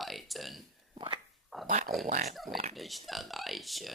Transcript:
Aber können es damit nicht erreichen.